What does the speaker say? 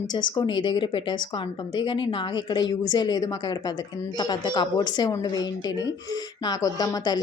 ఉంచేసుకో, నీ దగ్గర పెట్టేసుకో అంటుంది. కానీ నాకు ఇక్కడ యూజే లేదు. మాకు అక్కడ ఇంత పెద్ద కబోర్డ్సే ఉండవు ఏంటిని. నాకు వద్దమ్మ తల్లి.